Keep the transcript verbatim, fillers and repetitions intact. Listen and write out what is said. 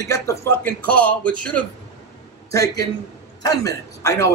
To get the fucking call, which should have taken ten minutes. I know.